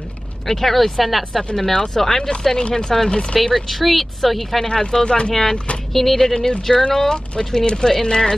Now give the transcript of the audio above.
I can't really send that stuff in the mail, so I'm just sending him some of his favorite treats so he kind of has those on hand. He needed a new journal, which we need to put in there as